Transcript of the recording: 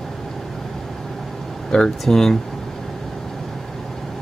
13.